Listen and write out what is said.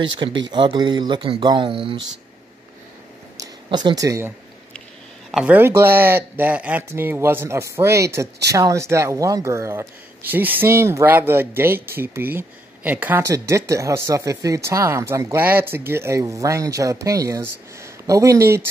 Can be ugly looking gomes. Let's continue. I'm very glad that Anthony wasn't afraid to challenge that one girl. She seemed rather gatekeepy and contradicted herself a few times. I'm glad to get a range of opinions, but we need